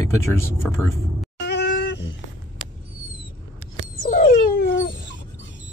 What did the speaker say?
Take pictures for proof.